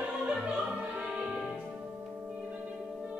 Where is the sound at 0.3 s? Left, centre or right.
Centre.